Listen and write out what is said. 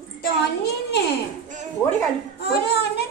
തന്നെ. ഓടി.